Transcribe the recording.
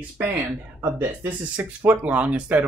Span of this. This is 6 foot long instead of